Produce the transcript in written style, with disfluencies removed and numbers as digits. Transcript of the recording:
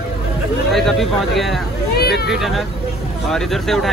Guys अभी पहुंच गए हैं विक्ट्री टनल और इधर से उठाएंगे।